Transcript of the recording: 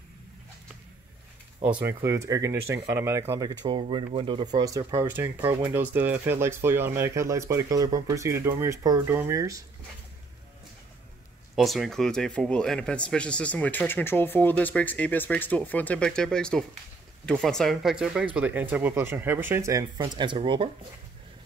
Also includes air conditioning, automatic climate control, rear window defroster, power steering, power windows, the headlights, fully automatic headlights, body color bumpers, heated door mirrors, power door mirrors. Also includes a four-wheel independent suspension system with traction control, four-wheel disc brakes, ABS brakes, dual front impact airbags, dual front side impact airbags with the anti-whiplash head restraints and front anti-roll bar.